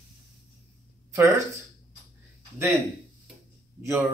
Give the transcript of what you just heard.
First, then your